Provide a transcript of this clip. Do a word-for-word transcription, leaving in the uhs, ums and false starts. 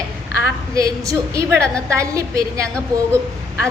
ആ രഞ്ജു ഇവിടെ നിന്ന് തല്ലിപ്പിരിഞ്ഞങ്ങ് പോകും.